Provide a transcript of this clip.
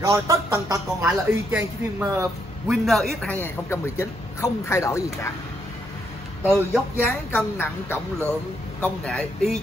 Rồi tất tần tật còn lại là y chang chiếc phim Winner X 2019, không thay đổi gì cả. Từ dốc dáng, cân nặng, trọng lượng, công nghệ y.